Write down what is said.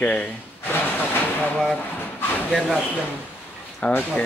Oke. Berangkat pesawat Bernard yang Oke.